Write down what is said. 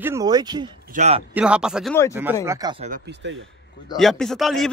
De noite. Já. E nós vai passar de noite esse trem. Vem mais pra cá, sai da pista aí, ó. Cuidado. E a pista tá livre.